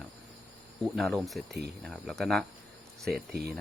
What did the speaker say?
อุณาโลมเศรษฐีนะครับ แล้วก็ณ เศรษฐี